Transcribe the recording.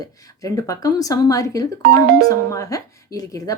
ரெண்டு பக்கமும் சமமாக இருக்கிறது, கோணமும் சமமாக இருக்கிறது.